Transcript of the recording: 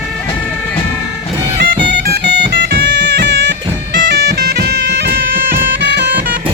(no speech)